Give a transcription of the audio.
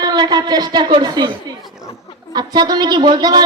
লেখার চেষ্টা করছি। আচ্ছা, তুমি কি বলতে পারবে?